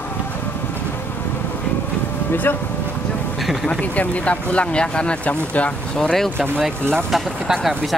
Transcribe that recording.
Besok makin jam kita pulang ya, karena jam udah sore, udah mulai gelap, takut kita nggak bisa.